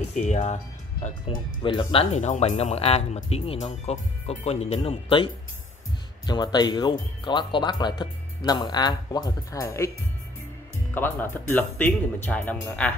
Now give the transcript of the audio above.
Thì về lực đánh thì nó không bằng 5A, nhưng mà tiếng thì nó có nhỉnh nhỉnh hơn một tí. Nhưng mà tùy gu, có bác là thích 5A, có bác là thích 2X, có bác là thích lật tiếng thì mình xài 5A.